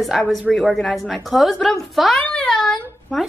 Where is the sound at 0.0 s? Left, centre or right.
Centre.